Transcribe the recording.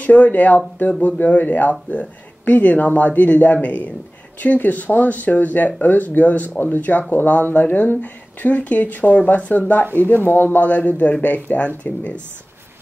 Şöyle yaptı, bu böyle yaptı. Bilin ama dinlemeyin. Çünkü son sözde öz göz olacak olanların Türkiye çorbasında ilim olmalarıdır beklentimiz.